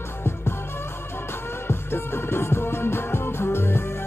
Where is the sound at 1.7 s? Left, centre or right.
Left.